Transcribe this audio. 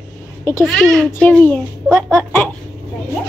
देखिए इसकी मूछें भी हैं।